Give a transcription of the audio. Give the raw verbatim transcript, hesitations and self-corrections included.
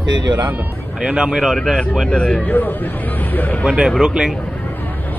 Estoy llorando. Ahí andamos a ir ahorita el puente de, el puente de Brooklyn.